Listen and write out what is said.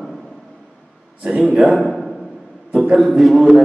Sehingga tukadzibuna.